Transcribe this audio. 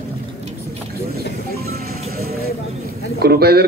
कृपया जर.